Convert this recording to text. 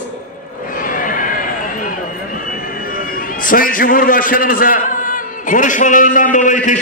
Sayın Cumhurbaşkanımıza konuşmalarından dolayı teşekkür.